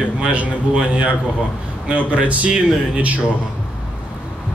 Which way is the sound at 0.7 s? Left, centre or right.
Right.